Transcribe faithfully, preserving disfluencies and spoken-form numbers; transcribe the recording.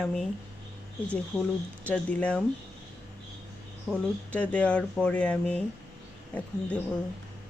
আমি এই যে হলুদটা দিলাম। হলুদটা দেওয়ার পরে আমি এখন দেব।